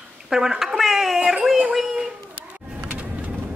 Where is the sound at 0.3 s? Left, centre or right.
Centre.